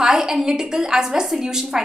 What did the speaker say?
High analytical as well as solution finding.